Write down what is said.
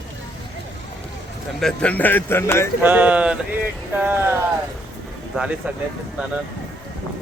थंड आहे, थंड आहे, थंड आहे. झाले सगळ्यांचे स्नान.